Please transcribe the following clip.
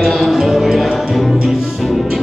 La moja.